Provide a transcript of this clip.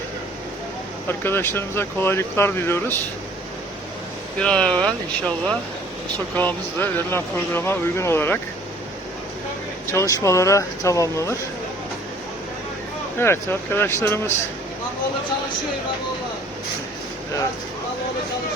Arkadaşlarımıza kolaylıklar diliyoruz. Bir an evvel inşallah bu sokağımız da verilen programa uygun olarak çalışmalara tamamlanır. Evet arkadaşlarımız. İmamoğlu çalışıyor, İmamoğlu. Evet. İmamoğlu çalışıyor.